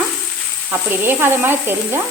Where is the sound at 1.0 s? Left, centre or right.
Right.